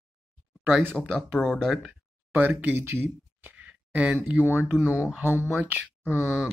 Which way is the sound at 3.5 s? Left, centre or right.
Right.